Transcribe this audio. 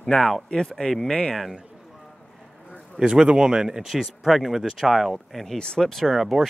Now, if a man is with a woman and she's pregnant with his child and he slips her an abortion